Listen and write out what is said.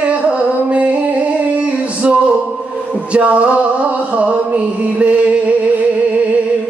हमें जो जाह मिले।